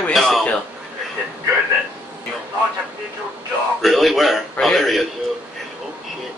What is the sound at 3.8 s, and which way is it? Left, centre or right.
A man's voice, centre.